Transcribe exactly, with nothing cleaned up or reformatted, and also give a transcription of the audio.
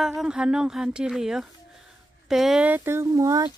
Khăn nông khăn chi lì bé tứ múa.